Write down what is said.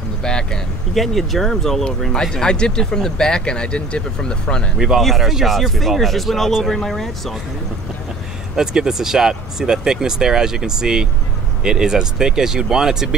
From the back end. You're getting your germs all over in I dipped it from the back end. I didn't dip it from the front end. We've all had our shots. Your fingers just went all over in my ranch sauce, man. Let's give this a shot. See the thickness there, as you can see. It is as thick as you'd want it to be.